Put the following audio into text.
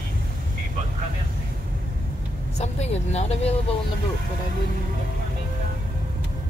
Something is not available on the boat, but I didn't.